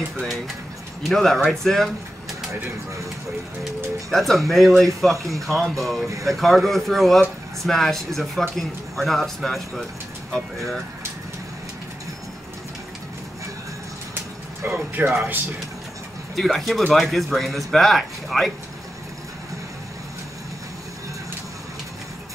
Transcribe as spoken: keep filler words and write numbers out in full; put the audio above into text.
Anything. You know that, right, Sam? I didn't ever play Melee. That's a Melee fucking combo. The cargo throw up smash is a fucking... Or not up smash, but up air. Oh gosh. Dude, I can't believe Ike is bringing this back. Ike...